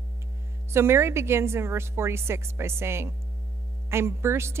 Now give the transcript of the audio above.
So Mary begins in verse 46 by saying, I'm bursting